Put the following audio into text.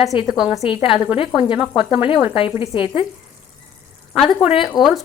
சேர்த்துக்கோங்க. சேர்த்து அது கூட கொஞ்சமாக கொத்தமல்லி ஒரு கைப்பிடி சேர்த்து அது கூட ஒரு